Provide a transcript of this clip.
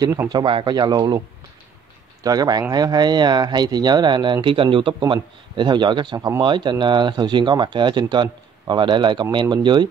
9063, có Zalo luôn. Rồi các bạn thấy hay thì nhớ là đăng ký kênh YouTube của mình để theo dõi các sản phẩm mới trên thường xuyên có mặt ở trên kênh, hoặc là để lại comment bên dưới.